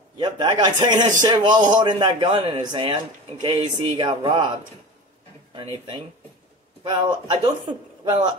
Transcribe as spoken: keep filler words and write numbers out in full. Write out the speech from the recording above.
Yep, that guy taking a shit while holding that gun in his hand, in case he got robbed or anything. Well, I don't think, well,